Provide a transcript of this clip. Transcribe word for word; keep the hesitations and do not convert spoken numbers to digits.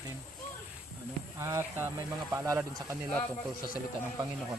Ano, at uh, may mga paalala din sa kanila tungkol sa salita ng Panginoon.